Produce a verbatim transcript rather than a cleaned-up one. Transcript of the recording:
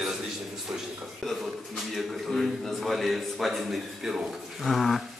Различных источников. Этот вот клювье, который назвали свадебный пирог. Ага.